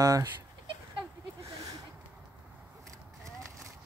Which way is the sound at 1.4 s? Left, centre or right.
Right.